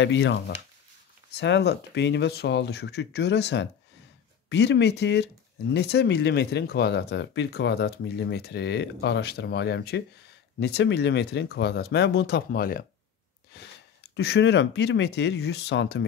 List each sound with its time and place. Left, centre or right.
0.0 s speech: left
14.1 s speech: left